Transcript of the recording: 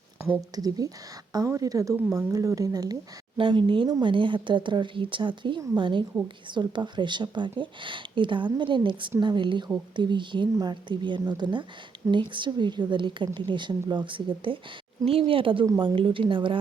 ಹೋಗ್ತಿದ್ದೀವಿ. ಅವರಿರೋದು ಮಂಗಳೂರಿನಲ್ಲಿ. ನಾವಿನ್ನೇನು ಮನೆ ಹತ್ರ ಹತ್ರ ರೀಚ್ ಆದ್ವಿ. ಮನೆಗೆ ಹೋಗಿ ಸ್ವಲ್ಪ ಫ್ರೆಶ್ ಅಪ್ ಆಗಿ ಇದಾದಮೇಲೆ ನೆಕ್ಸ್ಟ್ ನಾವು ಎಲ್ಲಿಗೆ ಹೋಗ್ತೀವಿ, ಏನು ಮಾಡ್ತೀವಿ ಅನ್ನೋದನ್ನು ನೆಕ್ಸ್ಟ್ ವೀಡಿಯೋದಲ್ಲಿ ಕಂಟಿನ್ಯೂಷನ್ ಬ್ಲಾಗ್ ಸಿಗುತ್ತೆ. ನೀವು ಯಾರಾದರೂ ಮಂಗಳೂರಿನವರ?